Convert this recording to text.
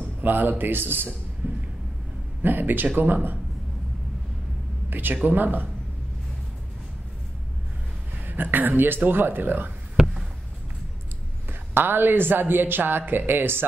Hvala ti, Isuse. Ne, bit će ko mama. Bit će ko mama. Jeste uhvatili ovo? Ali za dječake, e.